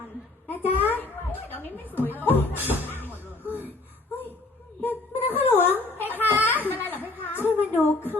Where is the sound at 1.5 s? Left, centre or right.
Left.